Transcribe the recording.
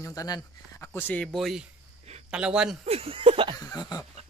Inyong tanan. Ako si Boy Talawan.